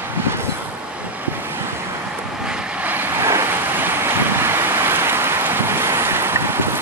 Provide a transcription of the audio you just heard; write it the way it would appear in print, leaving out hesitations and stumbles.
(no speech)